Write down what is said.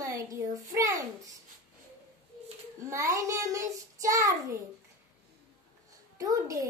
My dear friends. My name is Charvik. Today